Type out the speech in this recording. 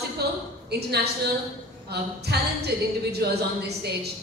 Multiple international talented individuals on this stage.